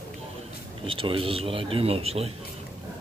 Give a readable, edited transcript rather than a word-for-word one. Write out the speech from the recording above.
Because toys is what I do mostly.